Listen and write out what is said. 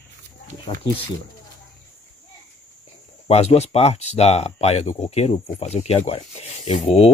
Deixar aqui em cima. Com as duas partes da paia do coqueiro, vou fazer o que agora? Eu vou